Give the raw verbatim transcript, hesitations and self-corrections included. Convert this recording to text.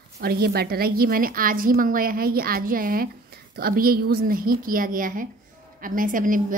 और ये बटर है, ये मैंने आज ही मंगवाया है, ये आज ही आया है, तो अभी ये यूज़ नहीं किया गया है। अब मैं इसे अपने।